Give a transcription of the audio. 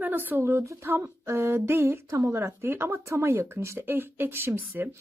Nasıl oluyordu? Tam değil, tam olarak değil ama tama yakın, işte ekşimsi.